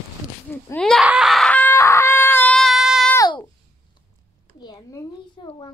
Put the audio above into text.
No! Yeah, Minnie's the one.